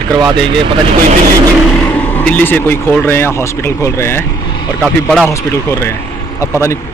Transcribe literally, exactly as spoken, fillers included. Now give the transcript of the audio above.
करवा देंगे। पता नहीं कोई दिल्ली की दिल्ली से कोई खोल रहे हैं, हॉस्पिटल खोल रहे हैं और काफ़ी बड़ा हॉस्पिटल खोल रहे हैं। अब पता नहीं।